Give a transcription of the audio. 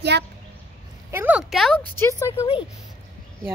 Yep. And look, that looks just like a leaf.